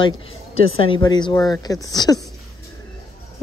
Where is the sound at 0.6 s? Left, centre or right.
Left.